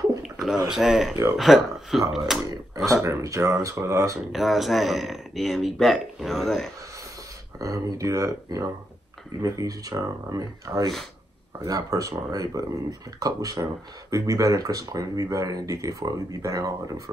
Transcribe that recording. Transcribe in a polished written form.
You know what I'm saying? Yo, holla at me. Instagram is Gerald_Lawson. You know what I'm saying? DM me back. You know what I'm saying? You do that, you know, you make a YouTube channel. I mean, I got personal already, but I mean, we can make a couple channels. We be better than Chris Quinn. We be better than DK4. We be better than all of them for